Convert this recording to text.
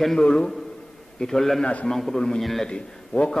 Kendoolu, itolu la naasi mankutolu mu ɲiŋ ne ti. Wo.